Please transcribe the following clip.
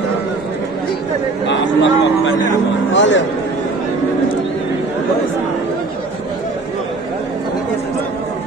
Alo.